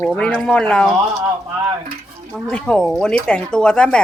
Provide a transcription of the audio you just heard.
วันนี้น้องม่อนเรา เอาไป โอ้โหวันนี้แต่งตัวซะแบบ